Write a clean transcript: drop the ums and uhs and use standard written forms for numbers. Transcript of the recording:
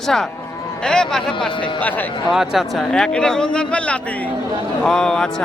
বাসা? হ্যাঁ, বাসা পাশে, বাসায়। ও আচ্ছা আচ্ছা, এক এটা রমজান ভাই লাতি। ও আচ্ছা।